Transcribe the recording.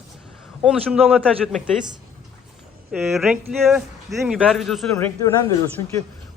Onun için bu danaları tercih etmekteyiz. Renkliye dediğim gibi her videoda söylüyorum, renkli önem veriyoruz. Çünkü